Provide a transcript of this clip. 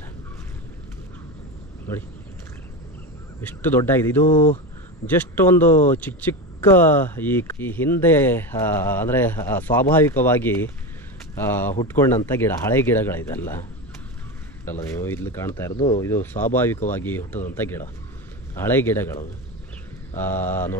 ನೋಡಿ ಎಷ್ಟು ದೊಡ್ಡಾಗಿದೆ ಇದು. ಜಸ್ಟ್ ಒಂದು ಚಿಕ್ಕ ಚಿಕ್ಕ ಈ ಹಿಂದೆ ಅಂದರೆ ಸ್ವಾಭಾವಿಕವಾಗಿ ಹುಟ್ಕೊಂಡಂಥ ಗಿಡ, ಹಳೆ ಗಿಡಗಳಿದೆಲ್ಲ. ಅಲ್ಲ, ನೀವು ಇಲ್ಲಿ ಕಾಣ್ತಾ ಇರೋದು ಇದು ಸ್ವಾಭಾವಿಕವಾಗಿ ಹುಟ್ಟಿದಂಥ ಗಿಡ, ಹಳೆ ಗಿಡಗಳು. ನೋಡಿ.